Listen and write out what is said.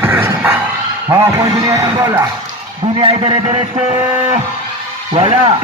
Hawak po ni Biniay ang bola. Biniay dire-diretso. Wala.